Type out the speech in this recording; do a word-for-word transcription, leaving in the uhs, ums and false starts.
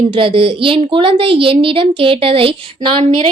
என் குழந்தை என்னிடம் கேட்டதை நான்.